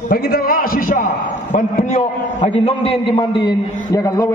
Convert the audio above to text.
Ba ngin da lah shisha ban pynïoh ha ki longdien ki mandien ïa ka lawei.